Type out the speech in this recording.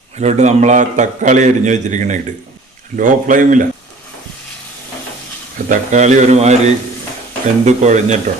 അതിലോട്ട് നമ്മൾ ആ തക്കാളി അരിഞ്ഞ് വെച്ചിരിക്കണ ഇട്ട് ലോ ഫ്ലെയിമിലാണ്. തക്കാളി ഒരുമാതിരി വെന്ത് കുഴഞ്ഞിട്ടുണ്ട്.